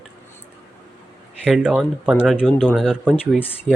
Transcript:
Held on 15 June 2025.